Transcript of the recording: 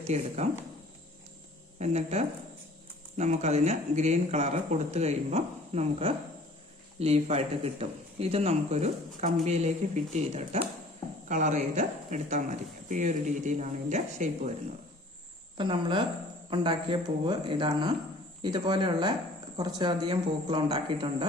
എടുക്കാം. എന്നിട്ട് നമുക്കതിന് ഗ്രീൻ കളറ് കൊടുത്തു കഴിയുമ്പോൾ നമുക്ക് ലീഫായിട്ട് കിട്ടും. ഇത് നമുക്കൊരു കമ്പിയിലേക്ക് ഫിറ്റ് ചെയ്തിട്ട് കളർ ചെയ്ത് എടുത്താൽ മതി. അപ്പോൾ ഈ ഒരു രീതിയിലാണ് ഇതിന്റെ ഷേപ്പ് വരുന്നത്. അപ്പം നമ്മൾ ഉണ്ടാക്കിയ പൂവ് ഇതാണ്. ഇതുപോലെയുള്ള കുറച്ചധികം പൂക്കൾ ഉണ്ടാക്കിയിട്ടുണ്ട്.